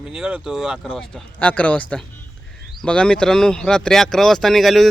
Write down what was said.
मी निघालो होतो 11 वाजता. 11 वाजता. बघा मित्रांनो, रात्री 11 वाजता निघाले होते.